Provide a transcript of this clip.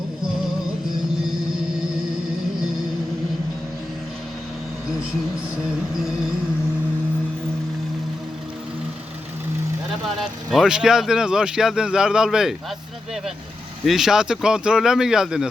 Merhaba Alaaddin Bey. Hoş geldiniz, hoş geldiniz Erdal Bey. Nasılsınız beyefendi? İnşaatı kontrole mi geldiniz?